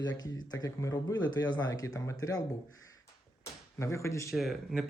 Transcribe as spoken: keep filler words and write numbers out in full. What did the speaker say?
Як, і- так як ми робили, то я знаю, який там матеріал був. На виході ще не.